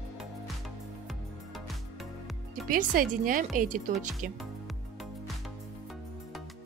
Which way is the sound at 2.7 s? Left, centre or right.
Centre.